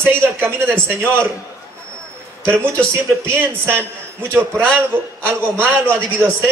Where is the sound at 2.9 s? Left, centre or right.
Right.